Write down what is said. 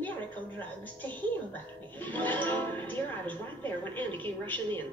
Miracle drugs to heal Barney. Dear, I was right there when Andy came rushing in.